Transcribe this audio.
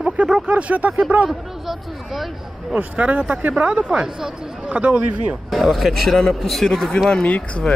Vou quebrar o cara, você já tá quebrado. Os outros dois. Os caras já tá quebrado, pai. Os outros dois. Cadê o Livinho? Ela quer tirar minha pulseira do Villa Mix, velho.